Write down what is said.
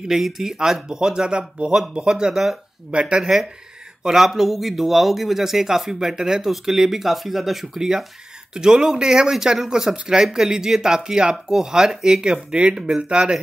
नहीं थी, आज बहुत ज़्यादा बहुत बहुत ज़्यादा बेटर है और आप लोगों की दुआओं की वजह से काफ़ी बेटर है, तो उसके लिए भी काफ़ी ज़्यादा शुक्रिया। तो जो लोग नए हैं वो इस चैनल को सब्सक्राइब कर लीजिए ताकि आपको हर एक अपडेट मिलता रहे।